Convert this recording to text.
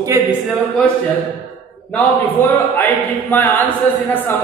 Okay, this is our question. Now before I give my answers in a